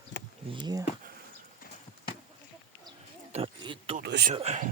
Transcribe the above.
Є. Так, і тут ось.